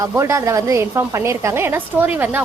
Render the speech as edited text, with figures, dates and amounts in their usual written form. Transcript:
போல்டாக அதில் வந்து இன்ஃபார்ம் பண்ணியிருக்காங்க. ஏன்னா ஸ்டோரி வந்து.